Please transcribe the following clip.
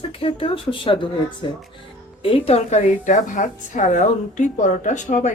খেতেও সুস্বাদু হয়েছে। এই তরকারিটা ভাত ছাড়াও রুটি পরোটা সবাই।